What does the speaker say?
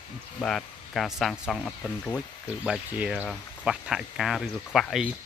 បាទការសាងសង់អត់ទាន់រួចគឺបែរជាខ្វះថវិកាឬក៏ខ្វះអី។